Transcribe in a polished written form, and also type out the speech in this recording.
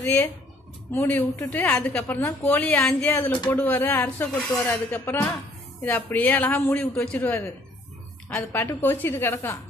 மூடி விட்டுட்டு அதுக்கப்புறம் தான் கோழியை ஆஞ்சி அதில் போடுவார், அரிசை கொட்டுவார். அதுக்கப்புறம் இதை அப்படியே அழகாக மூடி விட்டு வச்சுடுவார். அது பாட்டு கோச்சிட்டு கிடக்கும்.